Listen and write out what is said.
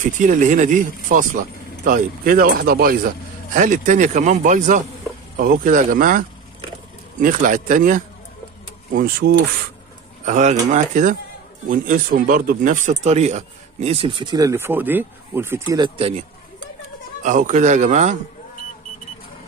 الفتيله اللي هنا دي فاصلة. طيب كده واحدة بايظة، هل التانية كمان بايظة؟ اهو كده يا جماعة، نخلع التانية ونشوف اهو يا جماعة كده، ونقيسهم برضو بنفس الطريقة، نقيس الفتيله اللي فوق دي والفتيله التانية اهو كده يا جماعة.